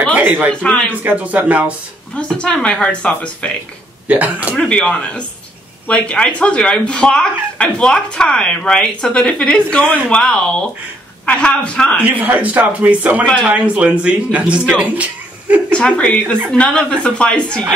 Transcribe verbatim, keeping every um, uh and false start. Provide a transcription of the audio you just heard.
Hey, like, do we need to schedule something else? Most of the time, my hard stop is fake. Yeah. I'm gonna be honest. Like I told you, I block I block time, right? So that if it is going well, I have time. You've hard stopped me so many but, times, Lindsay. No, I'm just no. kidding. Jeffrey, this, none of this applies to you.